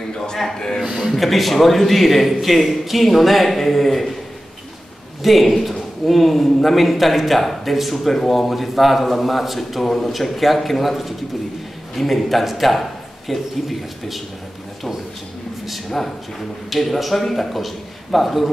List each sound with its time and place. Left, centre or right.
0.1 s a man's voice: left
0.8 s speech: centre
1.1 s a man's voice: centre
5.2 s a man's voice: centre
16.7 s a man's voice: centre